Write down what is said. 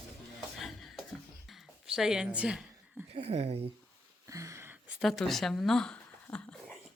Przejęcie. Hej. Z tatusiem, no.